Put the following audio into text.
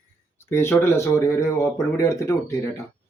സ്ക്രീൻഷോട്ടല്ല, sorry, ഒരു open video എടുത്തിട്ട് വിട്ടു തരാം കേട്ടോ.